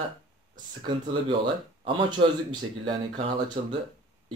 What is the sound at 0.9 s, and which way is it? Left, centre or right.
Speech, centre.